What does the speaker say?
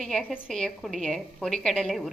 செய்யக்கூடிய பொரிகடலை.